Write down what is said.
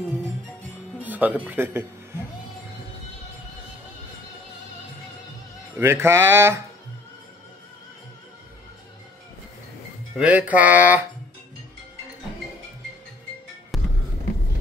सारे पड़े। रेखा, रेखा।